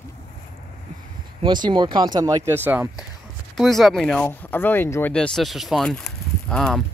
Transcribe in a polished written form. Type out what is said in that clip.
Want to see more content like this? Please let me know. I really enjoyed this. This was fun.